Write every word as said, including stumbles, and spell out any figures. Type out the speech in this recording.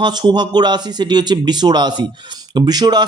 সৌভাগ্য রাশি, সেটি হচ্ছে বৃষ রাশি। বৃষ রাশি।